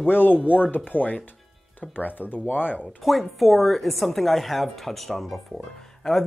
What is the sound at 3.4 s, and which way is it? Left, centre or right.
Speech, centre.